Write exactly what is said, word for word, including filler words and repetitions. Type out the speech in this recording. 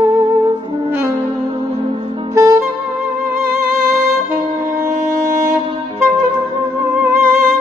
(no speech)